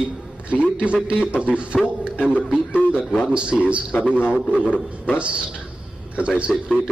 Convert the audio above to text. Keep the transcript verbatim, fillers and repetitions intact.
Creativity of the folk and the people that one sees coming out over a burst, as I say, creative.